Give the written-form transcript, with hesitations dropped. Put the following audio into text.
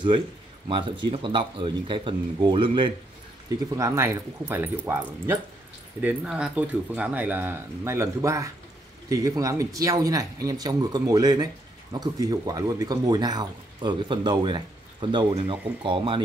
Dưới, mà thậm chí nó còn đọng ở những cái phần gồ lưng lên. Thì cái phương án này nó cũng không phải là hiệu quả nhất. Thì đến tôi thử phương án này là nay lần thứ ba, thì cái phương án mình treo như này, anh em treo ngược con mồi lên đấy, nó cực kỳ hiệu quả luôn. Vì con mồi nào ở cái phần đầu này này, phần đầu này nó cũng có mani.